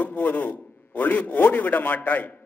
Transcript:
ஒருபோது ஓடிவிட மாட்டாய்.